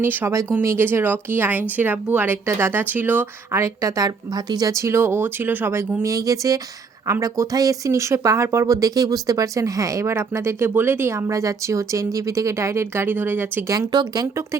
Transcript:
সবাই ঘুমিয়ে গেছে, রকি, আইনসির আব্বু, আরেকটা দাদা ছিল, আরেকটা তার ভাতিজা ছিল, ও ছিল, সবাই ঘুমিয়ে গেছে। আমরা কোথায় এসেছি নিশ্চয়ই পাহাড় পর্বত দেখেই বুঝতে পারছেন। হ্যাঁ, এবার আপনাদেরকে বলে দিই, আমরা যাচ্ছি হচ্ছে এনজিপি থেকে ডাইরেক্ট গাড়ি ধরে যাচ্ছি গ্যাংটক। গ্যাংটক থেকে।